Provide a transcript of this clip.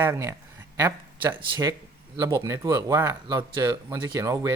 กเนี่ย แอปจะเช็คระบบ network ว่าเราเจอมันจะเขียนว่า wait.